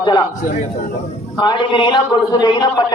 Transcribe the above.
కాడి విరిగినా గొలుసు లేగినా పట్ట.